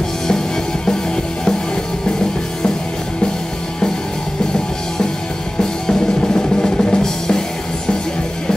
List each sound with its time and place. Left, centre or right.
5.6 s music: centre